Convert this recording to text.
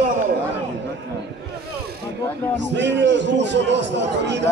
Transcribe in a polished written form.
Snimio je Huso dosta korida.